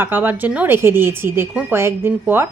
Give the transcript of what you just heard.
পাকাবার জন্য রেখে দিয়েছি। দেখুন কয়েকদিন পর।